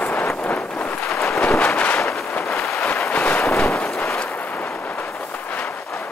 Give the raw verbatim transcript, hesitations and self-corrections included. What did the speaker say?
(no speech)